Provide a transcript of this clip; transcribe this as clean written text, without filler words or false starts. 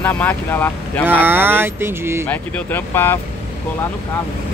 Na máquina lá. Tem a máquina entendi. Mas é que deu trampo pra colar no carro.